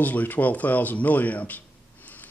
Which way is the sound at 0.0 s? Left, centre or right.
Left.